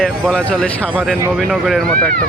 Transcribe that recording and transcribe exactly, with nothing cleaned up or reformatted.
বলা চলে সাভারের নবীনগরের মতো একটা।